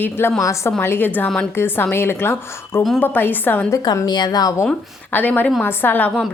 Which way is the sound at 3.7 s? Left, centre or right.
Left.